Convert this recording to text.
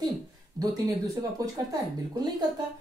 2 3 एक दूसरे को अपोज करता है? बिल्कुल नहीं करता।